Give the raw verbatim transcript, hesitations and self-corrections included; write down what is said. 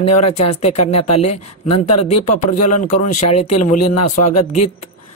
मान्यवरांच्या हस्ते करण्यात आले. नंतर दीप प्रज्वलन करून शाळेतील मुलींना स्वागत गीत.